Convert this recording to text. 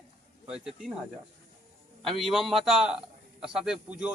হয়েছে 3000। আমি ইমাম ভাতা সাথে পুজো।